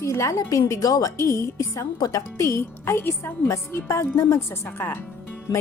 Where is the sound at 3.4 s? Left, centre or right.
Left.